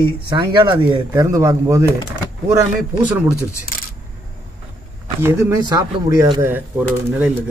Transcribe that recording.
சாயங்காலம் அதை திறந்து பார்க்கும்போது பூராமே பூசணம் பிடிச்சிருச்சு. எதுவுமே சாப்பிட முடியாத ஒரு நிலையில் இருக்குது.